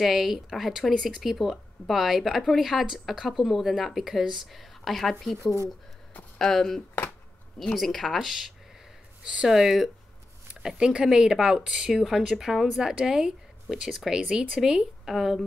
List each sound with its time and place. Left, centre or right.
0.0 s speech: centre
4.5 s speech: centre
6.3 s speech: centre
9.2 s speech: right
9.5 s speech: centre
15.0 s speech: centre